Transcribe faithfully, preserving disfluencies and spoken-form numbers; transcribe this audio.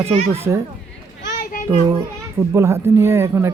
চলতেছে। তো ফুটবল হাতে নিয়ে এখন।